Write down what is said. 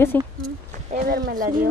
Sí. Ever me la dio.